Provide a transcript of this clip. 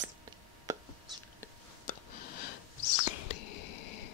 Sleep.